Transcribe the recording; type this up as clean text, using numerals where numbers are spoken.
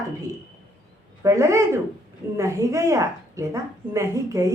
భీ. వెళ్ళలేదు, నహి గయా లేదా నహి గయి.